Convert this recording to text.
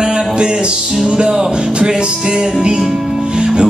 Best suit all pressed and neat.